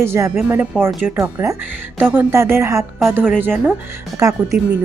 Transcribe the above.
যাবে, মানে পর্যটকরা, তখন তাদের হাত পা ধরে যেন কাকুতি।